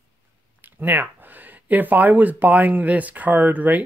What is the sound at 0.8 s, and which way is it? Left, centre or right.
Speech, right.